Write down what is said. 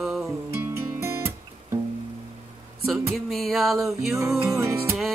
So give me all of you in exchange.